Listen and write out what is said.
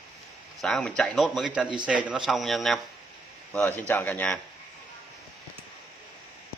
Sáng mình chạy nốt mấy cái chân IC cho nó xong nha anh em. Rồi xin chào cả nhà.